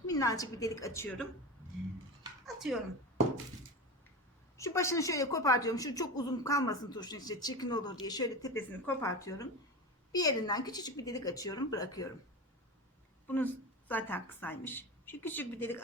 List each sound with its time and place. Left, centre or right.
0.1 s a woman's voice: centre
2.6 s speech: centre
4.5 s a woman's voice: centre
13.2 s a woman's voice: centre